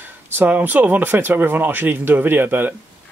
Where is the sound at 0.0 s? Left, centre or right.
Right.